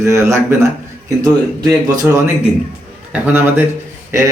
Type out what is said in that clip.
লাগবে না, কিন্তু 2-1 বছর অনেক দিন। এখন আমাদের।